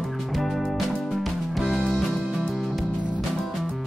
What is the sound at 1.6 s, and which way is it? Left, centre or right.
Music, centre.